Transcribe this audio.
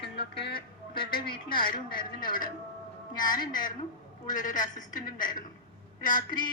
ൊക്കെ ഇവരുടെ വീട്ടിൽ ആരും ഉണ്ടായിരുന്നില്ല അവിടെ. ഞാനുണ്ടായിരുന്നു, പുള്ളിയുടെ ഒരു അസിസ്റ്റന്റ് ഉണ്ടായിരുന്നു. രാത്രി.